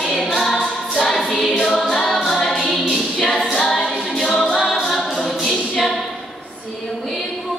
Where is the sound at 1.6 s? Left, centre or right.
Centre.